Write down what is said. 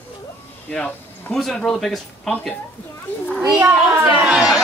You know, who's going to grow the biggest pumpkin? We are!